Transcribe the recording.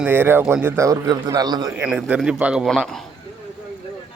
இந்த ஏரியாவை கொஞ்சம் தவிர்க்கிறது நல்லது எனக்கு தெரிஞ்சு பார்க்க போனால்.